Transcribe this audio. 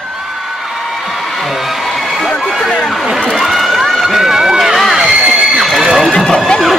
이건 피크메랑.